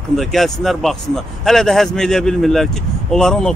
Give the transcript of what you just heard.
Haqqında gəlsinlər, baxsınlar. Hələ də həzm eləyə bilmirlər ki, onların o